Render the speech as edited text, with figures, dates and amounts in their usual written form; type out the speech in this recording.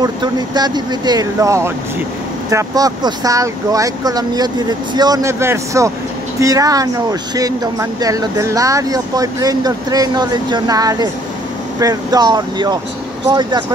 Opportunità di vederlo oggi. Tra poco salgo, ecco la mia direzione verso Tirano, scendo Mandello del Lario, poi prendo il treno regionale per Dorio, poi da